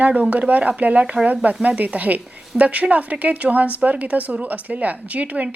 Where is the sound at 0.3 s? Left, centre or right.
Right.